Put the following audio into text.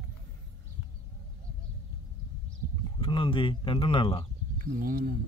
ഒരെണ്ണം എന്തി? രണ്ടെണ്ണ. മൂന്നെണ്ണം.